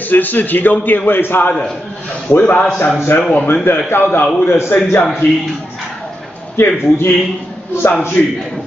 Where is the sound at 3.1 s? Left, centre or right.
Left.